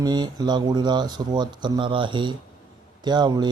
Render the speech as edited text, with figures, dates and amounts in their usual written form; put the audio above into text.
मी लागवडीला सुरुवात करणार आहे. त्यावेळी.